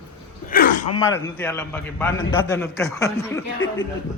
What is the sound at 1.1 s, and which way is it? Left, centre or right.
A man's voice, centre.